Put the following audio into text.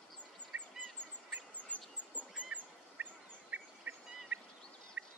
(no speech)